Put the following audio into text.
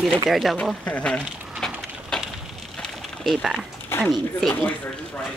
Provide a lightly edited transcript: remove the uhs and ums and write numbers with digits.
Be the daredevil. Ava. I mean, Sadie.